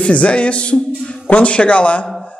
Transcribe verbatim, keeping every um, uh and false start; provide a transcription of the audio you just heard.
Fizer isso, quando chegar lá,